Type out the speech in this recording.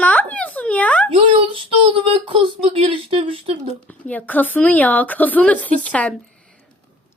Ne yapıyorsun ya? Ya yanlış oldu, ben kasımı geliştirmiştim de. Ya kasını ya kasını siken.